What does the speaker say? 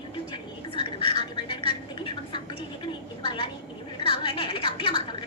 YouTube ചാനലിലേക്ക് സ്വാഗതം. ആദ്യമായിട്ടാണ് കാണുന്നതെങ്കിൽ ഒന്ന് സബ് ചെയ്തേക്കണേ എന്ന് പറയാനേ ഇനിയും നിനക്ക് നാവ് വേണ്ടേ? അല്ലെ ചവിട്ടി ഞാൻ.